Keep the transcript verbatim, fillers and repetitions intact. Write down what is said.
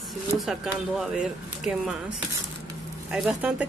Sigo sacando a ver qué más. Hay bastante.